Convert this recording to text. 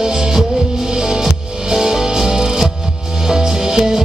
Place. Taking.